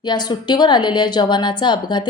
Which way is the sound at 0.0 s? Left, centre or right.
Centre.